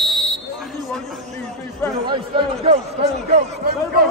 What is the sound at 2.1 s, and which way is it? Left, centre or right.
Speech, centre.